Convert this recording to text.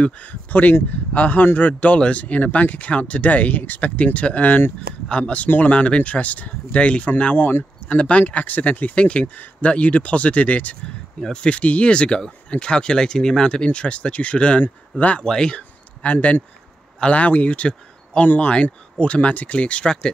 Putting $100 in a bank account today, expecting to earn a small amount of interest daily from now on, and the bank accidentally thinking that you deposited it, 50 years ago and calculating the amount of interest that you should earn that way, and then allowing you to online automatically extract it.